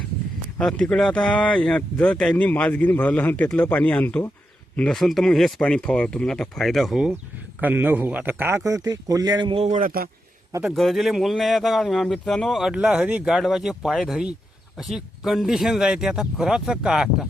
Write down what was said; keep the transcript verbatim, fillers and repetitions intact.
आता तिकडे आता या- जर त्यांनी माजगीन भरलं असेल त्यातलं पाणी आणतो, नसन तर मग हेच पाणी फवारतो. मग आता फायदा हो का न हो, आता का करते कोल्हे आणि मोरगोड. आता आता गरजेले मोल नाही आता मित्रांनो, अडला हरी गाढवाचे पाय धरी अशी कंडिशन राहते. आता करायचं का आता?